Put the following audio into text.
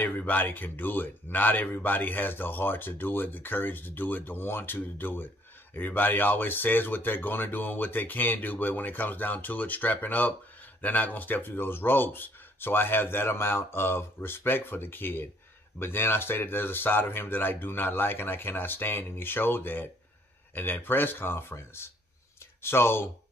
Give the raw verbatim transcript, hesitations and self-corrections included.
Everybody can do it. Not everybody has the heart to do it, the courage to do it, the want to to do it. Everybody always says what they're gonna do and what they can do, but when it comes down to it, strapping up, they're not gonna step through those ropes. So I have that amount of respect for the kid. But then I stated there's a side of him that I do not like and I cannot stand, and he showed that in that press conference. So